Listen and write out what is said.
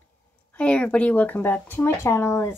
Hi everybody, welcome back to my channel.